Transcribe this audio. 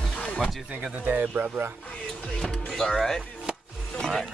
What do you think of the day, bruh? It's alright. Alright.